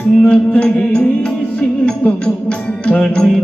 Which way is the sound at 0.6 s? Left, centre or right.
Centre.